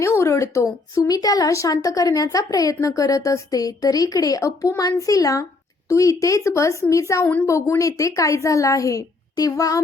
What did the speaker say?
ओरडतो. सुमी त्याला शांत करण्याचा प्रयत्न करत असते. तर इकडे अप्पू मानसीला, तू इथेच बस, मी जाऊन बघून येते काय झालं आहे. तेव्हा.